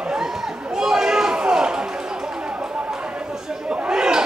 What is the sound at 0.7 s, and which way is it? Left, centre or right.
Chatter, centre.